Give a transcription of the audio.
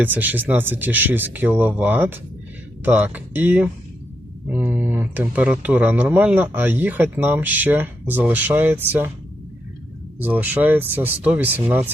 Це 16,6 кВт. Так, і температура нормальна, а їхати нам ще залишається 118.